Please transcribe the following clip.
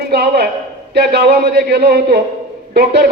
गाव आहे, त्या गावामध्ये गेलो होतो. डॉक्टर.